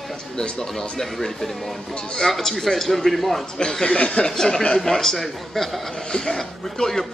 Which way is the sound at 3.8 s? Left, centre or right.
Left.